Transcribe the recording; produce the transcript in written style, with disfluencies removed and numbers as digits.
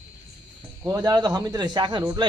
કોઈ દાડો તો હમિત્ર શાક ને રોટલા.